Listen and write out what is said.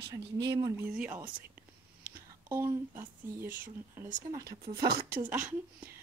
Wahrscheinlich nehmen und wie sie aussehen. Und was sie schon alles gemacht hat für verrückte Sachen.